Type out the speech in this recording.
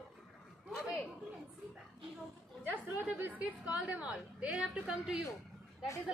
Away. Just throw the biscuits, call them all. They have to come to you. That is the